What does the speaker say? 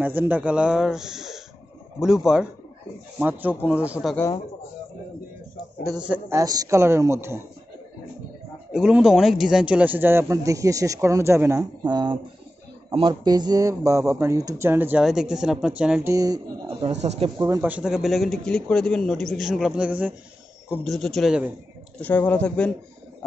Magenta colour, blue পার, মাত্র 1500 টাকা। এটা হচ্ছে অ্যাশ কালারের মধ্যে। এগুলোর মধ্যে অনেক ডিজাইন চলে আসে, যা আপনার দেখিয়ে শেষ করানো যাবে না। আমার পেজে বা আপনার ইউটিউব চ্যানেলে যারাই দেখতেছেন, আপনার চ্যানেলটি আপনারা সাবস্ক্রাইব করবেন, পাশে থাকা বেল আইকনটি ক্লিক করে দেবেন, নোটিফিকেশনগুলো আপনাদের কাছে খুব দ্রুত চলে যাবে। তো সবাই ভালো থাকবেন।